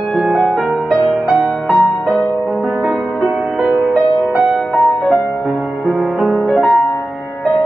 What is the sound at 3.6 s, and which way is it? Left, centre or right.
Music, right.